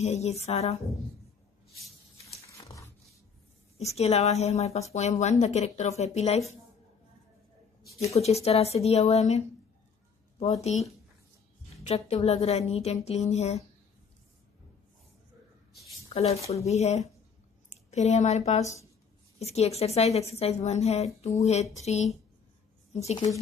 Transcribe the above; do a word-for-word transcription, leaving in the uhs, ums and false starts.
है ये सारा। इसके अलावा है हमारे पास poem one, The Character of Happy Life। ये कुछ इस तरह से दिया हुआ है हमें, बहुत ही अट्रैक्टिव लग रहा है, neat and clean है, कलरफुल भी है। फिर है हमारे पास इसकी exercise, exercise one है, टू है, three, M C Qs.